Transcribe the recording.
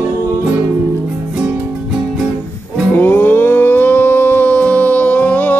Oh.